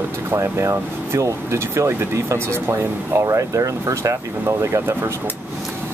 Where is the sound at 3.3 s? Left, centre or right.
Right.